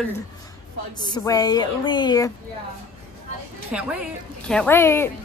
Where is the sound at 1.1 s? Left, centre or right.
Centre.